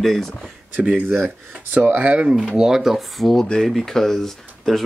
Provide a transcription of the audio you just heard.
Days to be exact. So I haven't vlogged a full day because there's